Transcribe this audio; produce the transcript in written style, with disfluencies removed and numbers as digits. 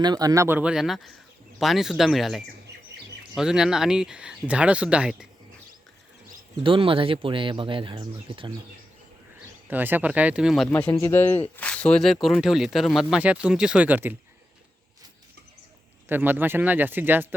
अन्नाबरोबर त्यांना पाणीसुद्धा मिळालं आहे अजून यांना, आणि झाडंसुद्धा आहेत. दोन मधाचे पोळे आहे बघा या झाडांवर मित्रांनो. तर अशा प्रकारे तुम्ही मधमाशांची जर सोय जर करून ठेवली तर मधमाशा तुमची सोय करतील. तर मधमाशांना जास्तीत जास्त.